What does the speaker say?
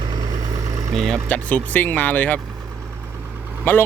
นี่ครับจัดสูบซิ่งมาเลยครับ มาลง